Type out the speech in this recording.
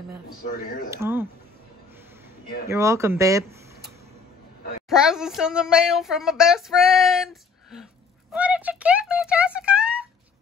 I'm sorry to hear that. Oh. Yeah. You're welcome, babe. Presents in the mail from my best friend. What did you get me, Jessica?